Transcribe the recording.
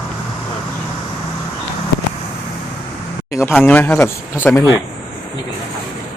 ถึงกับพังใช่ไหมถ้าใส่ไม่ถูก ไม่ถึงนะครับ